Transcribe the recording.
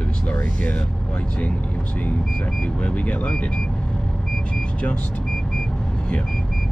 This lorry here waiting, you'll see exactly where we get loaded, which is just here.